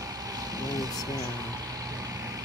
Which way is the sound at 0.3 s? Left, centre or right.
Right.